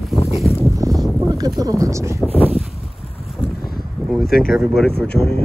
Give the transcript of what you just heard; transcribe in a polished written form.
What a good little Mutsy. We thank everybody for joining.